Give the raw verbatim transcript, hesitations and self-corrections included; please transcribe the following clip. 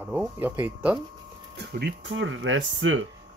바로 옆에 있던 트리플 S.